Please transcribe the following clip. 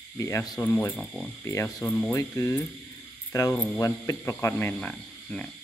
BF01 បងប្អូន BF01 គឺត្រូវរង្វាន់ពិតប្រាកដមែនបាទណា។